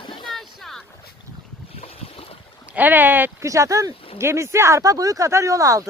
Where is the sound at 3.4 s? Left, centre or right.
Right.